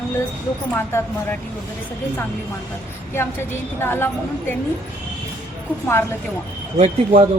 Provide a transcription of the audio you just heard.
लोक मानतात, मराठी वगैरे सगळे चांगले मानतात. ते आमच्या जयंतीला आला म्हणून त्यांनी खूप मारलं तेव्हा. वैयक्तिक वाद.